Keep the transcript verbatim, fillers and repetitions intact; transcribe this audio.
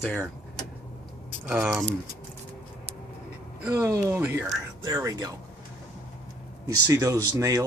There. Um, oh, here. There we go. You see those nails?